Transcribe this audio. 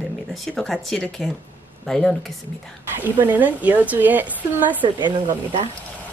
됩니다. 씨도 같이 이렇게 말려 놓겠습니다. 이번에는 여주의 쓴맛을 빼는 겁니다.